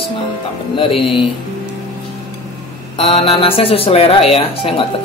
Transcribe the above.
Mantap bener ini. Nanasnya sesuai selera ya, saya nggak.